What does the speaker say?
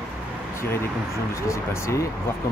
Tirer des conclusions de ce qui s'est passé, voir comment.